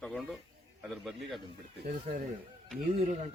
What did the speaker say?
ತಗೊಂಡು ಅದ್ರ ಬದಲಿಗೆ ಅದನ್ನ ಬಿಡ್ತೀವಿ. ಸರಿ ಸರಿ, ನೀವು ಇರೋ ಗಂಟ.